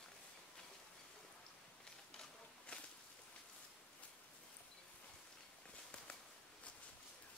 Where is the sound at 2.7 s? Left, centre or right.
Left.